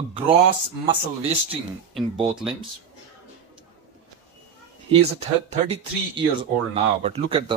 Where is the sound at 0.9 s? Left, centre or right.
Centre.